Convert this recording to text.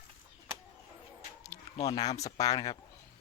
หม้อน้ำสปาร์กนะครับ